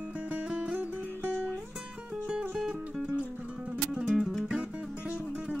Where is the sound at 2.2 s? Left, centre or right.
Centre.